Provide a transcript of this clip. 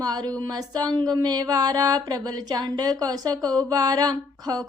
मारू मत्संग में वारा, प्रबल चंड कौसक उबारा।